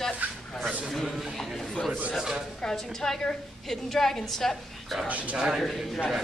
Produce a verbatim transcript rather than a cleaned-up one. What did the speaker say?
Step. Crescent moon, hidden footstep. Crouching tiger, hidden dragon step. Crouching tiger, hidden dragon.